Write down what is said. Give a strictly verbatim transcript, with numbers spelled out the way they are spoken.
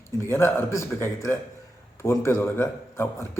ನಿಮಗೇನೋ ಅರ್ಪಿಸಬೇಕಾಗಿದ್ದರೆ ಫೋನ್ಪೇದೊಳಗೆ ತಾವು ಅರ್ಪಿಸಿ.